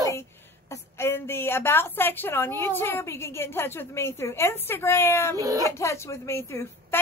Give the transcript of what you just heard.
In the About section on YouTube. You can get in touch with me through Instagram. You can get in touch with me through